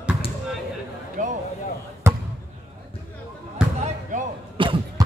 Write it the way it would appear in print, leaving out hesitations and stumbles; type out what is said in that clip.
Go. Go.